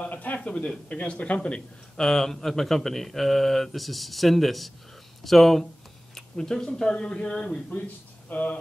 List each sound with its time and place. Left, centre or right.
0.0 s a sound: left
0.4 s speech: centre
2.0 s speech: centre
8.3 s speech: left